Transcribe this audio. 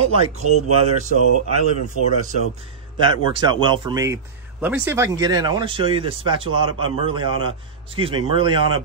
Don't like cold weather, so I live in Florida, so that works out well for me. Let me see if I can get in. I want to show you this spatulata, Merliana, excuse me, Merliana